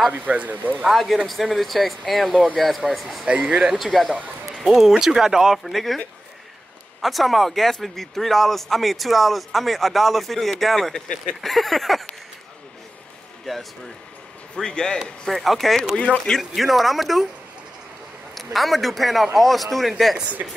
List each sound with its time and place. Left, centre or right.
0.1 s speech: right
1.2 s a man's voice: centre
3.3 s speech: right
3.7 s a man's voice: centre
5.6 s a man's voice: centre
7.0 s a man's voice: centre
10.9 s a man's voice: left
11.4 s a man's voice: centre
14.5 s a man's voice: centre
15.2 s a man's voice: centre
18.3 s a man's voice: centre